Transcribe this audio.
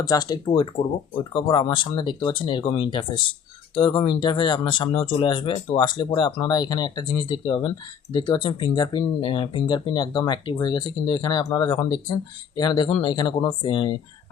Just একটু wait করবো। Wait করার পর আমার সামনে দেখতে পাচ্ছেন এরকম ইন্টারফেস। তো এরকম ইন্টারফেস আপনার সামনেও চলে আসবে। তো আসলে পরে আপনারা এখানে একটা জিনিস দেখতে পাবেন, দেখতে পাচ্ছেন ফিঙ্গারপ্রিন্ট একদম অ্যাক্টিভ হয়ে গেছে। কিন্তু এখানে আপনারা যখন দেখছেন, এখানে দেখুন এখানে কোনো